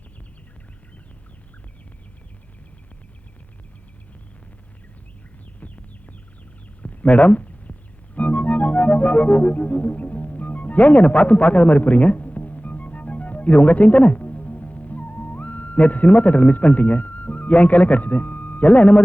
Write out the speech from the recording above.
Madam, ஏங்க என்ன பார்த்தும் பார்க்காத மாதிரி போறீங்க? இது உங்க செயின் தானே? நேற்று சினிமா தேட்டர்ல மிஸ் பண்ணிட்டீங்க, என் கையில கிடைச்சது. எல்லாம் என்ன மாதிரி.